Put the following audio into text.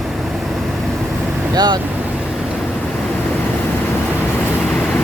Yan.